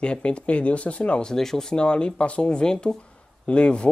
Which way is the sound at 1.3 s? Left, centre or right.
Centre.